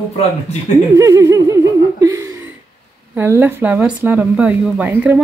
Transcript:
நல்ல ஃப்ளவர்ஸ்லாம் ரொம்ப ஐயோ பயங்கரமாக.